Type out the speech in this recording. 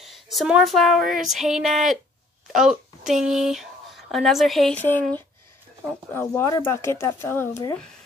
Some more flowers, hay net, oat thingy, another hay thing, oh, a water bucket that fell over.